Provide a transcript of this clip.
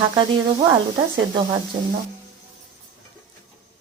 ঢাকা দিয়ে দেবো আলুটা সেদ্ধ হওয়ার জন্য।